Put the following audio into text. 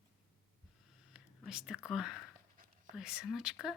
Ось така писаночка.